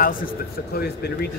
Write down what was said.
Since the Sequoia has been redesigned.